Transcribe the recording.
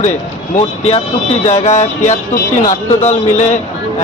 মোট 73টি জায়গায় 73টি নাট্যদল মিলে।